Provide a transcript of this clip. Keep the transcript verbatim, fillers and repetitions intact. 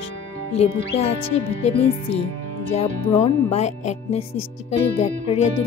লেবুতে আছে vitamin C, যা ব্রণ বা অ্যাকনে সৃষ্টিকারী ব্যাকটেরিয়া দূর।